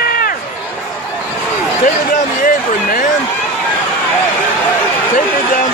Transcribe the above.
Take her down the apron, man. Take her down.